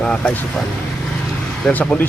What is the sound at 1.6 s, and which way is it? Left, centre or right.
Speech, centre.